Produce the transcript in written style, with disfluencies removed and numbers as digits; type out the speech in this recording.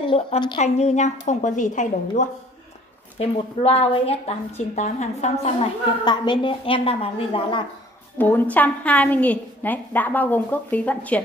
Lượng âm thanh như nhau, không có gì thay đổi luôn. Thì một loa VS898 hàng Samsung này hiện tại bên em đang bán với giá là 420.000. Đấy, đã bao gồm cước phí vận chuyển.